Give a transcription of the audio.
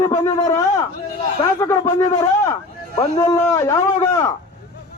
ಬಂದಿದಾರ? ಶಾಸಕರು ಬಂದಿದಾರ? ಬಂದಿಲ್ಲ. ಯಾವಾಗ?